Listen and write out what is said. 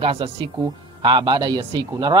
Siku baada ya siku na.